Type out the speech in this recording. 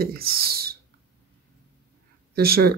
Isso. Deixa eu